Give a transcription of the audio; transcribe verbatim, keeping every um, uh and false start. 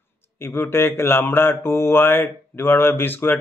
If you take lambda two y divided by b square.